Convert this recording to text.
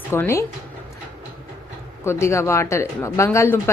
కొని కొద్దిగా వాటర్, బంగాళదుంప.